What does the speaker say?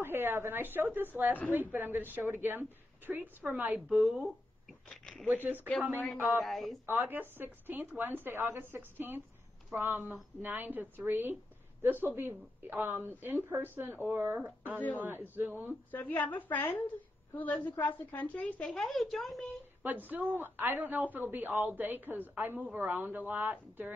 Have, and I showed this last week, but I'm going to show it again. Treats for My Boo, which is coming up guys. August 16th, Wednesday, August 16th, from 9 to 3. This will be in person or online, Zoom. So if you have a friend who lives across the country, say, hey, join me. But Zoom, I don't know if it'll be all day because I move around a lot during.